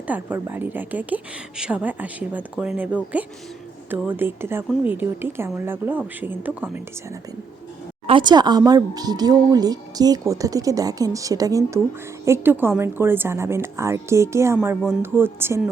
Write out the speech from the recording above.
তারপর বাড়ির একে একে সবাই আশীর্বাদ করে নেবে ওকে। তো দেখতে থাকুন ভিডিওটি কেমন লাগলো অবশ্যই কিন্তু কমেন্টে জানাবেন। আচ্ছা, আমার ভিডিওগুলি কে কোথা থেকে দেখেন সেটা কিন্তু একটু কমেন্ট করে জানাবেন। আর কে কে আমার বন্ধু হচ্ছেন।